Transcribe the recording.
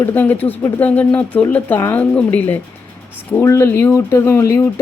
போட்டு தாங்க, ஜூஸ் போட்டு தாங்கன்னா தொல்லை தாங்க முடியல. ஸ்கூலில் லீவ் விட்டதும் லீவ் விட்ட.